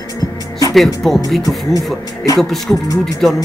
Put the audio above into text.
Spiritbom, Rico Verhoeven. Ik op een Scooby hoodie dan.